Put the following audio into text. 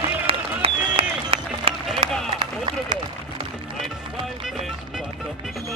Venga, otro gol. 1, 2, 3, 4, 5.